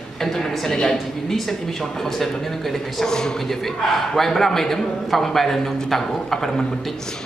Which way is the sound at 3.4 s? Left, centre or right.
Centre.